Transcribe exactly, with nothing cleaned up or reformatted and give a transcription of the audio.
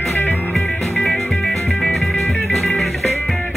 (no speech)